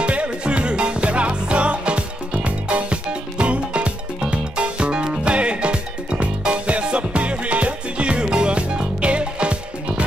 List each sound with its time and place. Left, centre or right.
0.0 s music: right